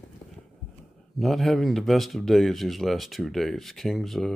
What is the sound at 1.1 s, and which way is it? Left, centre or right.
Speech, centre.